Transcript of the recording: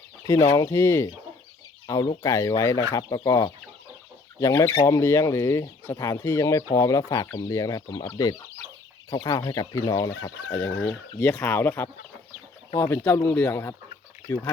พี่น้องที่ เอาลูกไก่ไว้นะครับ แล้วก็ ยังไม่พร้อมเลี้ยงหรือสถานที่ยังไม่พร้อมแล้วฝากผมเลี้ยงนะครับ ผมอัปเดต คร่าวๆให้กับพี่น้องนะครับอย่างนี้เยียขาวนะครับ พ่อเป็นเจ้าลุงเรืองครับ ผิวพรรณ